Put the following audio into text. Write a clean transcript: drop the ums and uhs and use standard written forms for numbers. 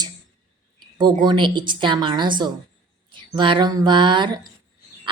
ભોગોને ઈચ્છતા માણસો વારંવાર.